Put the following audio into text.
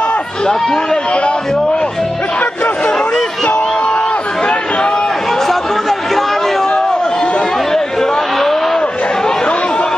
¡Sacude el cráneo! ¡Espectros terroristas! ¡Sacude el cráneo! ¡Sacude el cráneo!